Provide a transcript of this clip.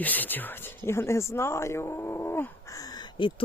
Дівати? Я не знаю. І тут.